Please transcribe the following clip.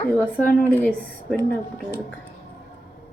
ಈ ಹೊಸ ನೋಡಿ ಗೈಸ್, ಬೆಂಡ್ ಆಗ್ಬಿಟ್ಟು ಅದಕ್ಕೆ.